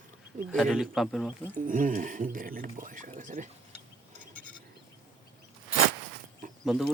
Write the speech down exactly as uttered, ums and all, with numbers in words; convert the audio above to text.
Hydraulic পাম্পের মতো। হুম, বেরেলের বয়স হয়ে গেছে রে। বন্ধ।